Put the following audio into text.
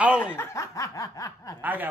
I got.